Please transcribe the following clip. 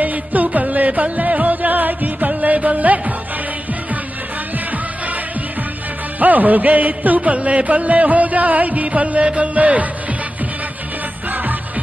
तू बल्ले बल्ले हो जाएगी बल्ले बल्ले। हो गई तू बल्ले बल्ले हो जाएगी बल्ले बल्ले।